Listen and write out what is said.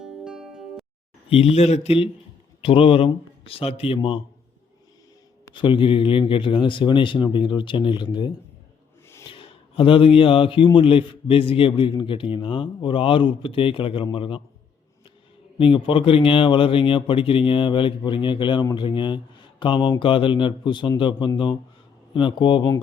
இல்லறத்தில் துறவரம் சாத்தியமா சொல்கிறீர்களேன்னு கேட்டிருக்காங்க சிவனேசன் அப்படிங்கிற ஒரு சென்னையிலேருந்து. அதாவதுங்கய்யா, ஹியூமன் லைஃப் பேசிக்காக எப்படி இருக்குன்னு கேட்டிங்கன்னா, ஒரு ஆறு உற்பத்தியாகி கலக்கிற மாதிரி தான். நீங்கள் பிறக்கிறீங்க, வளர்றீங்க, படிக்கிறீங்க, வேலைக்கு போகிறீங்க, கல்யாணம் பண்ணுறீங்க, காமம், காதல், நட்பு, சொந்த பந்தம், என்ன கோபம்.